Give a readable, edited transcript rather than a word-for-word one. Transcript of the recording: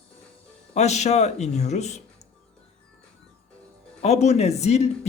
Aşağı iniyoruz. Abone zil.